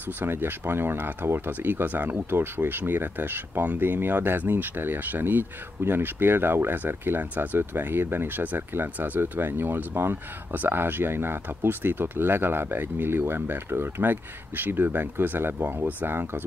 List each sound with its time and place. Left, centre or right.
0.2 s speech: right